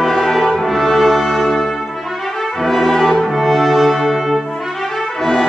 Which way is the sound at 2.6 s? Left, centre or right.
Centre.